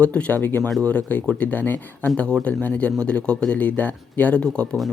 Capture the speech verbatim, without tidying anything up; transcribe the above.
ಇವತ್ತು ಶಾವಿಗೆ ಮಾಡುವವರ ಕೈ ಕೊಟ್ಟಿದ್ದಾನೆ ಅಂತ ಹೋಟೆಲ್ ಮ್ಯಾನೇಜರ್ ಮೊದಲೇ ಕೋಪದಲ್ಲಿ ಇದ್ದ. ಯಾರದೋ ಕೋಪವನ್ನು.